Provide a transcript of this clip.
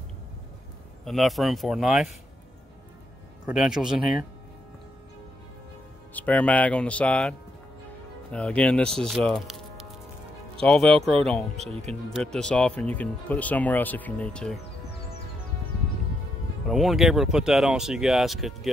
Enough room for a knife. Credentials in here. Spare mag on the side. Now again, this is it's all Velcroed on, so you can rip this off and you can put it somewhere else if you need to. But I wanted Gabriel to put that on so you guys could get